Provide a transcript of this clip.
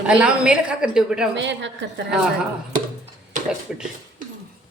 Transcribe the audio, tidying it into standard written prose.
ನಾವು ಮೇಲಕ್ಕೆ ಹಾಕಂತೀವಿ ಬಿಡ್ರಮ್ಮ. ಮೇಲೆ ಹಾಕತ್ತಾರ. ಹಾಂ, ಹಾಕ್ಬಿಟ್ರಿ.